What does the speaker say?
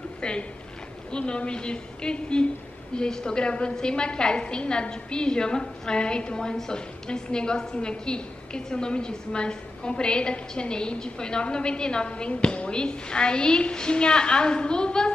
Não sei o nome disso, esqueci. Gente, tô gravando sem maquiagem, sem nada, de pijama. Ai, tô morrendo de sono. Esse negocinho aqui, esqueci o nome disso, mas comprei da KitchenAid, foi R$ 9,99, vem dois. Aí tinha as luvas.